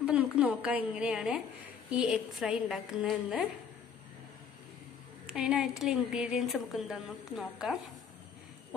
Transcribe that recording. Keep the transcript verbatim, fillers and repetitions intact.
അപ്പോൾ നമുക്ക് നോക്കാം എങ്ങനെയാണ് ഈ എഗ് ഫ്രൈ ഉണ്ടാക്കുന്നതെന്ന്. അതിനായിട്ടുള്ള ഇൻഗ്രീഡിയൻസ് നമുക്ക് എന്താണെന്ന് നോക്കാം.